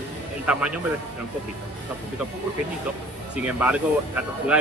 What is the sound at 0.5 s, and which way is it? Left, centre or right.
Speech, centre.